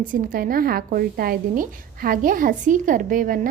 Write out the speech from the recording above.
ಮೆಣಸಿನ್ಕಾಯಿನ ಹಾಕ್ಕೊಳ್ತಾ ಇದ್ದೀನಿ. ಹಾಗೆ ಹಸಿ ಕರಿಬೇವನ್ನು.